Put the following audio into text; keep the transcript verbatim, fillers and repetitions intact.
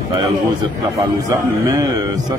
Rosette Lapalooza, mais ça.